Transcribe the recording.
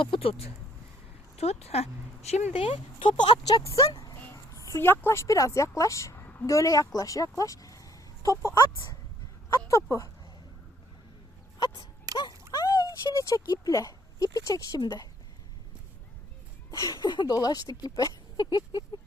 Topu tut. Tut. Heh. Şimdi topu atacaksın. Su yaklaş biraz, yaklaş. Göle yaklaş, yaklaş. Topu at. At topu. At. Heh. Ay, şimdi çek iple. İpi çek şimdi. Dolaştık ipe.